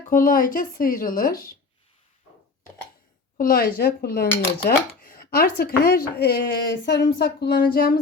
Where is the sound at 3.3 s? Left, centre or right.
Left.